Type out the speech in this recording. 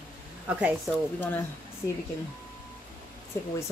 Okay, so we're gonna see if we can take away some.